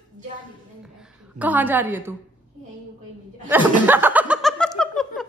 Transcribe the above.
कहाँ जा रही है तू?